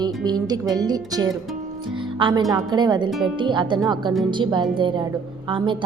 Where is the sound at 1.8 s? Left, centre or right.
Right.